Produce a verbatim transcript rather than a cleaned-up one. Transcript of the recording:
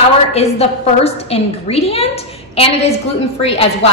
Flour is the first ingredient, and it is gluten-free as well.